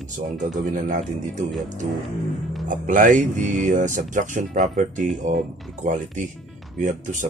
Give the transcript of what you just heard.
So ang gagawin na natin dito, we have to apply the subtraction property of equality. We have to